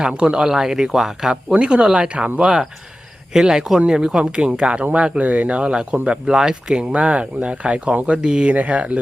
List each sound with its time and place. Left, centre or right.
0.1 s speech: right
1.5 s speech: right
3.3 s speech: centre
6.9 s speech: right